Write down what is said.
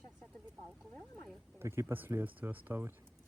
Зараз я тобі палку виламаю. Такі последствия оставить.